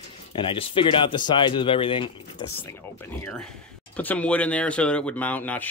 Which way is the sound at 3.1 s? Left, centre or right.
Centre.